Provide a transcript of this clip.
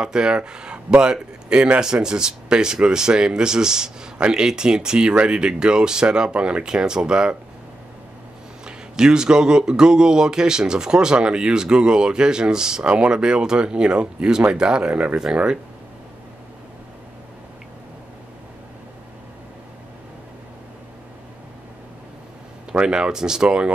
There, but in essence it's basically the same. This is an AT&T ready to go setup. I'm going to cancel that. Use Google Locations. Of course I'm going to use Google Locations. I want to be able to, you know, use my data and everything, right? Right now it's installing.